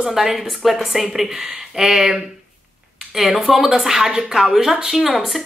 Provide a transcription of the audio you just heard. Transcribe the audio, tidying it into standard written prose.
Andarem de bicicleta sempre. Não foi uma mudança radical, eu já tinha uma bicicleta.